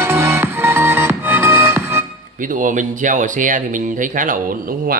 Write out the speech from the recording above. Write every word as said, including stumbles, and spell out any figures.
Ví dụ mình treo ở xe thì mình thấy khá là ổn, đúng không ạ?